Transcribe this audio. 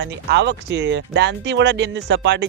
આવક છે. દાંતીવાડા ડેમની સપાટી.